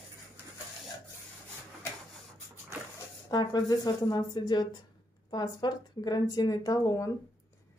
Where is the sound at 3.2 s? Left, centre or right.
Left.